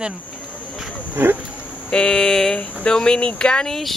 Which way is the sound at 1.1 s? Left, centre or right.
Right.